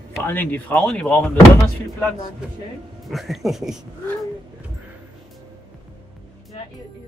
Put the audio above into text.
Vor allen Dingen die Frauen, die brauchen besonders viel Platz. Dankeschön. Ja, ihr